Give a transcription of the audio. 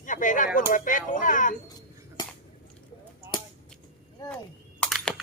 เนี่ยไปรับคน108ดูนะ